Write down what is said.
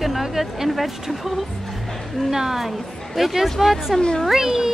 Nuggets and vegetables. Nice. We just bought some.